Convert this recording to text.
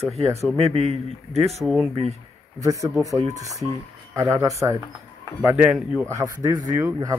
So here, so maybe this won't be visible for you to see at the other side, but then you have this view, you have.